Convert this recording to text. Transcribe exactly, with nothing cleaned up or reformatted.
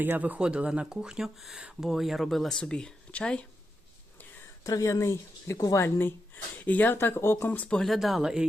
Я виходила на кухню, бо я робила собі чай трав'яний, лікувальний. І я так оком споглядала. І